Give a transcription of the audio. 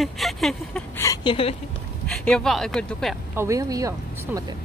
やば、これどこや。あ、Where we are。ちょっと待って。